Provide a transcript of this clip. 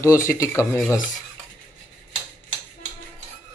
2 सीटी कम है बस।